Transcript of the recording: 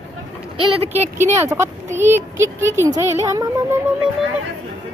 यसले त केक किनिहाल्छ, कति के के किन्छ यसले। आमामामामामा।